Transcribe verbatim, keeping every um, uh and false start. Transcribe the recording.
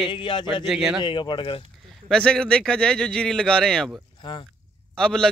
पड़ जाएगी ना? जाएगा पड़कर। वैसे अगर देखा जाए, जो जीरी लगा रहे हैं अब हाँ। अब लग।